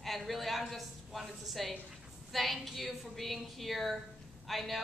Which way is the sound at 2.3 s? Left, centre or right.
Centre.